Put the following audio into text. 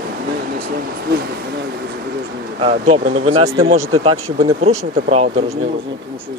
Ми несемо службу по нагляду за дорожнім рухом. Добре, ну ви нести можете так, щоб не порушувати правила дорожнього руху. Можна, тому що.